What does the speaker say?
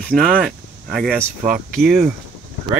If not, I guess fuck you. Right?